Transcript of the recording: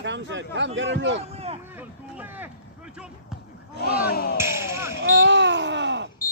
Cam said, Cam, get a run.